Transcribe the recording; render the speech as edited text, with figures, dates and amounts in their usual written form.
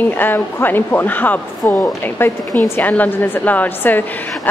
Quite an important hub for both the community and Londoners at large. So.